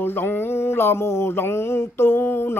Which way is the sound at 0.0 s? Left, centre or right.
Left.